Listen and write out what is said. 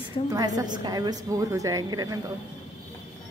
तुम्हारे subscribers bore हो जाएंगे, रहने दो।